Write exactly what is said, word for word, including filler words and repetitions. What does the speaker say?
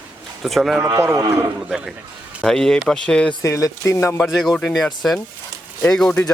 তো চলেন আমরা পরবর্তী গরুগুলো দেখাই। ভাই, এই পাশে সিরিয়ালের তিন নাম্বার যে গরুটি নিয়ে আসছেন, এই গরুটি।